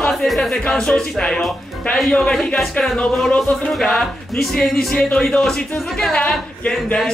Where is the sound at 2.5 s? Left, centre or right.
Centre.